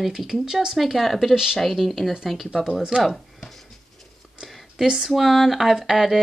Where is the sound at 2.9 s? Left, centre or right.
Right.